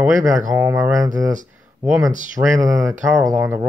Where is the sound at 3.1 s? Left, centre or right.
Centre.